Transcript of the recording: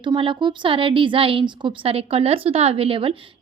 तुम्हाला खूप साऱ्या डिझाईन्स, खूप सारे कलरसुद्धा अवेलेबल.